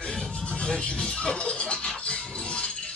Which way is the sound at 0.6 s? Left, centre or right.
Left.